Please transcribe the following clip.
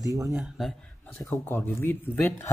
Tí quá nhá. Đấy, nó sẽ không còn cái vết.